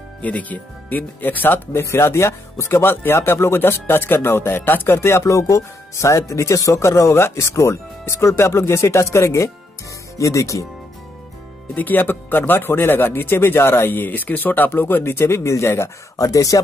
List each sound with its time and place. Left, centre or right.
0.2 s speech: left
11.7 s speech: left
16.2 s speech: left